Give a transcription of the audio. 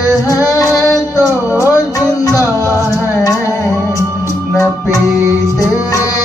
हैं तो जिंदा है, न पीते।